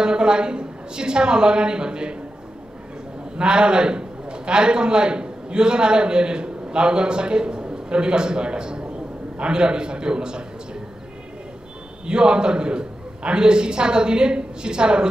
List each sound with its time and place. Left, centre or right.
0.0 s a woman's voice: right
3.3 s a man's voice: right
8.8 s a sound: right
9.5 s a man's voice: right
12.1 s a man's voice: right